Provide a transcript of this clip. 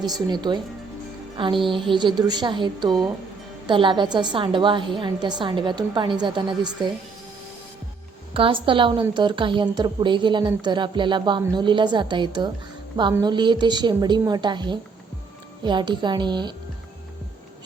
दिसून येतोय. आणि हे जे दृश्य आहे तो तलावाचा सांडवा आहे आणि त्या सांडव्यातून पाणी जाताना दिसतंय. कास तलावनंतर काही अंतर पुढे गेल्यानंतर आपल्याला बामनोलीला जाता येतं. बामनोली येथे शेंबडी मठ आहे. या ठिकाणी.